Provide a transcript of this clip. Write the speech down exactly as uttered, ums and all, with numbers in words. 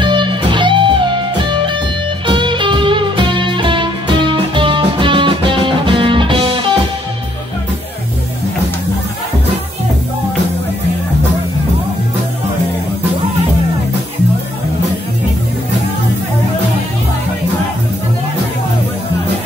(no speech)